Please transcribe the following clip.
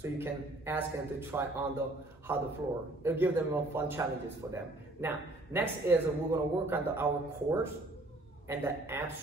So you can ask them to try on the hard floor. It'll give them fun challenges for them. Now, next is we're gonna work on our cores and the abs.